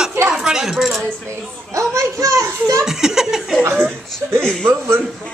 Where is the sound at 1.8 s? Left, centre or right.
Right.